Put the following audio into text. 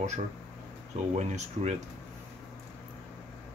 Washer, so when you screw it.